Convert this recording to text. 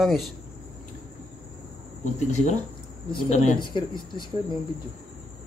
Langis. Kunti na siguro. Describe mo yung video.